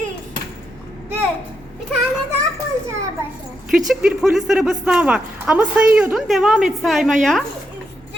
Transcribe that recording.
3, 4. Bir tane daha polis arabası. Küçük bir polis arabası daha var. Ama sayıyordun. Devam et saymaya. 2, 3,